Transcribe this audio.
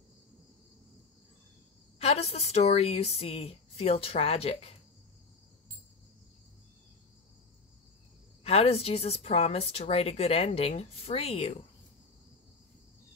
How does the story you see feel tragic? How does Jesus' promise to write a good ending free you?